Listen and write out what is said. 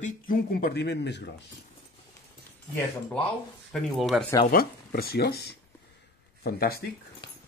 I un compartiment més gros. I és en blau, teniu el verd selva, preciós, fantàstic.